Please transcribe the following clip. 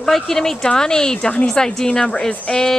I'd like you to meet Donnie. Donnie's ID number is A.